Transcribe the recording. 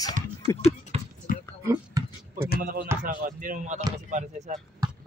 Pag naman ako nasa ako, hindi naman makatakbo si Pare Cesar.